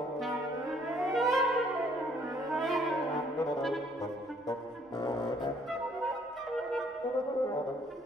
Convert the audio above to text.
(no speech)